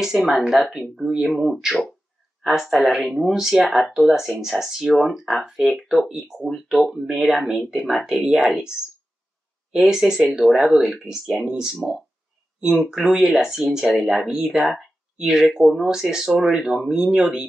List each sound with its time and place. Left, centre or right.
0.0 s speech: centre
2.8 s speech: centre